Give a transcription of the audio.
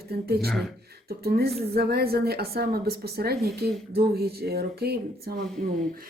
Автентичний. Да. Тобто не завезений, а саме безпосередньо, який довгі роки саме, ну,